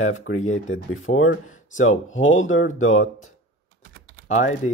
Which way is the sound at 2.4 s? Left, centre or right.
Left.